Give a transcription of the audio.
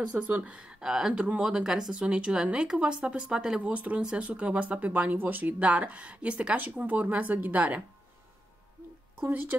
Să sun într-un mod în care să sune ciudat. Nu e că va sta pe spatele vostru în sensul că va sta pe banii voștri, dar este ca și cum vă urmează ghidarea. Cum zice